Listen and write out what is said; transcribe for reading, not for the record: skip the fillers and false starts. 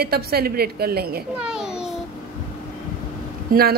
तब सेलिब्रेट कर लेंगे। नहीं। नाना।